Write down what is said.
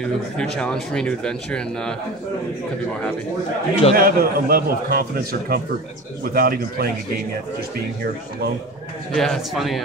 New challenge for me, new adventure, and couldn't be more happy. Do you have a level of confidence or comfort without even playing a game yet, just being here alone? Yeah, it's funny.